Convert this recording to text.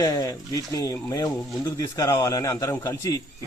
వీటిని మేము ముందుకు తీసుకురావాలని అందరం కలిసి.